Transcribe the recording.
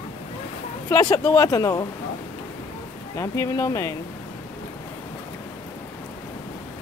Flash up the water now. Not pay me no mind.